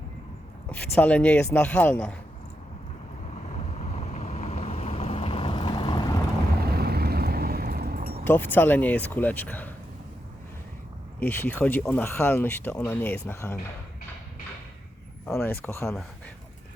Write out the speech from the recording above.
Wcale nie jest nachalna. To wcale nie jest kuleczka. Jeśli chodzi o nachalność, to ona nie jest nachalna. Ona jest kochana.